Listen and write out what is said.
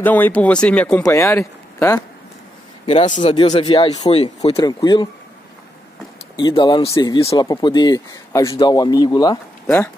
Aí por vocês me acompanharem, tá? Graças a Deus a viagem foi tranquilo. Ida lá no serviço lá para poder ajudar o amigo lá, tá?